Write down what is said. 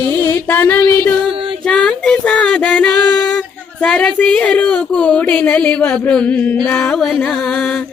ತನವಿದು ಶಾಂತಿ ಸಾಧನ, ಸರಸಿಯರು ಕೂಡಿ ನಲಿವ ಬೃಂದಾವನ.